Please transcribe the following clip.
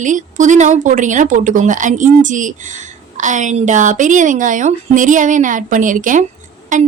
புதினாவும் போடுறீங்கன்னா போட்டுக்கோங்க. அண்ட் இஞ்சி அண்ட் பெரிய வெங்காயம் நிறையாவே நான் ஆட் பண்ணியிருக்கேன். அண்ட்